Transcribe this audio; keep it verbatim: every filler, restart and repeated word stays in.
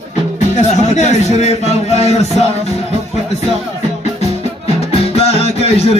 باها كيجري ما بغى يرصى حب النساء، باها كيجري.